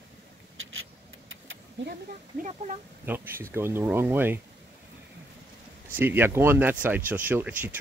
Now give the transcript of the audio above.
Mira, mira, mira, Pola. No, she's going the wrong way. See, yeah, go on that side. So if she